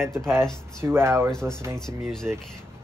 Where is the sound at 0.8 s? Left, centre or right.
Centre.